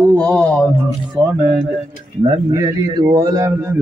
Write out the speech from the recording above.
الله الصمد، لم يلد ولم.